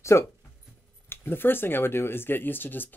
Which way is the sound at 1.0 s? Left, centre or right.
Left.